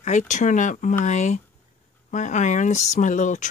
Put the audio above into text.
I turn up my iron. This is my little